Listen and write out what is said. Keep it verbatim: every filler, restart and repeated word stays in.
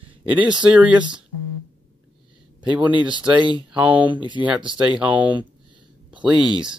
It is serious. People need to stay home if you have to stay home. Please.